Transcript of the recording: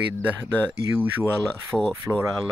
With the usual four floral